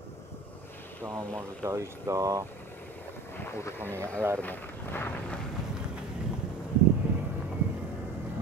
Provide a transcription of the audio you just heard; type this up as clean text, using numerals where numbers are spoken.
To może dojść do uruchomienia alarmu.